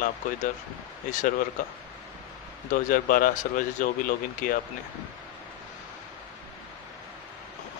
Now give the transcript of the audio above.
आपको इधर इस सर्वर का 2012 सर्वर से जो भी लॉगिन किया आपने।